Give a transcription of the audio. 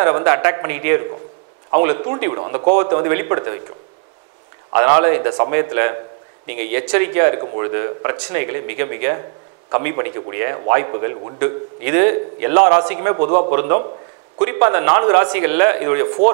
வந்து அட்டாக் பண்ணிக்கிட்டே இருக்கும், அவங்கள தூண்டி விடும், அந்த கோபத்தை வந்து வெளிப்படுத்த வைக்கும். அதனால் இந்த சமயத்தில் நீங்கள் எச்சரிக்கையாக இருக்கும் பொழுது பிரச்சனைகளை மிக மிக கம்மி பண்ணிக்கக்கூடிய வாய்ப்புகள் உண்டு. இது எல்லா ராசிக்குமே பொதுவாக பொருந்தும். குறிப்பாக அந்த 4 ராசிகளில் இதோடைய 4